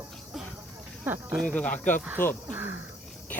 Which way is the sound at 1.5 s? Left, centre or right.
Left.